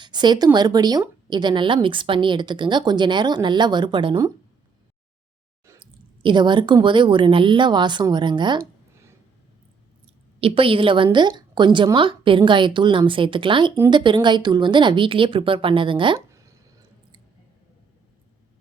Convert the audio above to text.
சேர்த்து மறுபடியும் இதை நல்லா மிக்ஸ் பண்ணி எடுத்துக்கோங்க. கொஞ்ச நேரம் நல்லா வறுபடணும். இதை வறுக்கும் போதே ஒரு நல்ல வாசம் வருங்க. இப்போ இதில் வந்து கொஞ்சமாக பெருங்காயத்தூள் நம்ம சேர்த்துக்கலாம். இந்த பெருங்காயத்தூள் வந்து நான் வீட்லேயே ப்ரிப்பேர் பண்ணதுங்க.